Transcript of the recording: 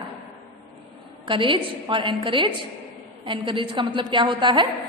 करेज और encourage. Encourage का मतलब क्या होता है?